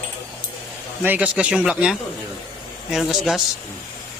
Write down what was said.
May gasgas yung block niya? Meron gasgas?